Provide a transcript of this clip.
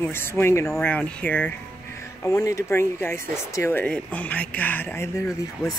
We're swinging around here. I wanted to bring you guys this deal, and oh my God, I literally was